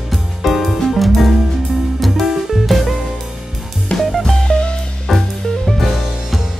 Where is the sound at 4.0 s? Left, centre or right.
Centre.